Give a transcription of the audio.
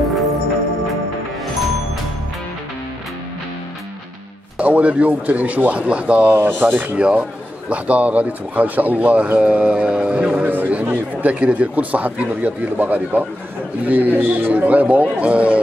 اولا اليوم تنعيشوا واحد اللحظة تاريخية، لحظة غادي تبقى ان شاء الله يعني في الذاكرة ديال كل الصحفيين الرياضيين المغاربة اللي vraiment.